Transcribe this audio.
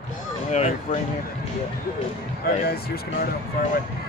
You know your brain here. Yeah. All right, guys, here's Kenardo. Far away.